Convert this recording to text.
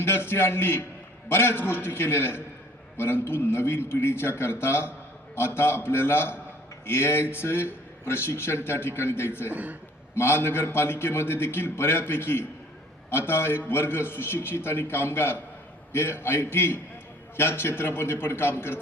Industry आणली, बऱ्याच गोष्टी केलेल्या आहेत. परंतु नवीन पिढीच्या करता आता आपल्याला AIचे प्रशिक्षण त्या ठिकाणी द्यायचं आहे. महानगरपालिकेमध्ये देखील बऱ्यापैकी आता एक वर्ग सुशिक्षित आणि कामगार हे IT ह्या क्षेत्रामध्ये पण काम करतात.